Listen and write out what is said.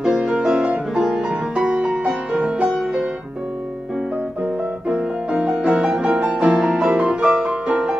(no speech)